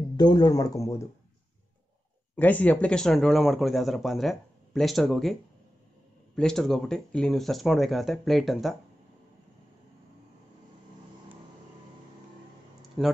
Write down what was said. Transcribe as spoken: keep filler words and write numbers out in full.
Download ಮಾಡ್ಕೊಬೋದು. Guys, ಈ application download ಮಾಡ್ಕೊಳ್ಳೋದು ಯಾವ ಥರಪ್ಪ ಅಂದರೆ, ಪ್ಲೇಸ್ಟೋರ್ಗೆ ಹೋಗಿ ಪ್ಲೇಸ್ಟೋರ್ಗೆ ಹೋಗ್ಬಿಟ್ಟು ಇಲ್ಲಿ ನೀವು ಸರ್ಚ್ ಮಾಡಬೇಕಾಗತ್ತೆ ಪ್ಲೇಟ್ ಅಂತ.